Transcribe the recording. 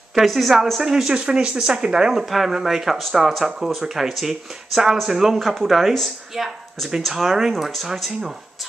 Okay, so this is Alison, who's just finished the second day on the permanent makeup startup course with Katie. So Alison, long couple days. Yeah. Has it been tiring or exciting or?